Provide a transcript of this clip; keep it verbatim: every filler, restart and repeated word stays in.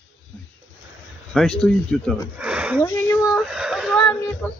Хай стоїть отак. Може, його з вами.